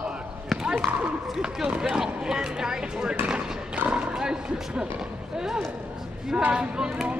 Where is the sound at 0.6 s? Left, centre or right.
Centre.